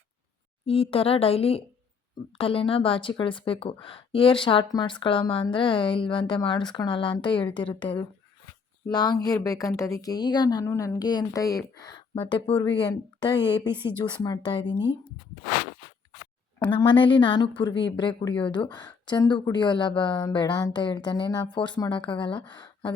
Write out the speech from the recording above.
ಈ ಥರ ಡೈಲಿ ತಲೆನ ಬಾಚಿ ಕಳಿಸ್ಬೇಕು. ಹೇರ್ ಶಾರ್ಟ್ ಮಾಡಿಸ್ಕೊಳ್ಳಮ್ಮ ಅಂದರೆ ಇಲ್ವಂತೆ, ಮಾಡಿಸ್ಕೊಳಲ್ಲ ಅಂತ ಹೇಳ್ತಿರುತ್ತೆ ಅದು. ಲಾಂಗ್ ಹೇರ್ ಬೇಕಂತ ಅದಕ್ಕೆ. ಈಗ ನಾನು ನನಗೆ ಅಂತ ಮತ್ತು ಪೂರ್ವಿಗೆ ಅಂತ ABC juice ಮಾಡ್ತಾಯಿದ್ದೀನಿ. ನಮ್ಮನೇಲಿ ನಾನು ಪೂರ್ವಿ ಇಬ್ಬರೇ ಕುಡಿಯೋದು. ಚಂದು ಕುಡಿಯೋಲ್ಲ, ಬೇಡ ಅಂತ ಹೇಳ್ತಾನೆ. ನಾವು ಫೋರ್ಸ್ ಮಾಡೋಕ್ಕಾಗಲ್ಲ.